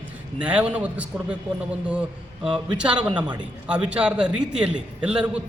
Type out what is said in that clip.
ನ್ಯಾಯವನ್ನು ಒದಗಿಸ್ಕೊಡ್ಬೇಕು ಅನ್ನೋ ಒಂದು ವಿಚಾರವನ್ನು ಮಾಡಿ, ಆ ವಿಚಾರದ ರೀತಿಯಲ್ಲಿ ಎಲ್ಲರಿಗೂ.